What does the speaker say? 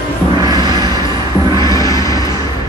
(no speech)